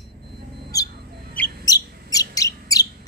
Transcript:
(no speech)